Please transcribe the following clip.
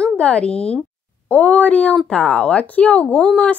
Mandarim oriental. Aqui algumas